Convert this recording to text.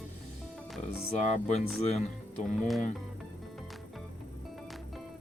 за бензин. Тому.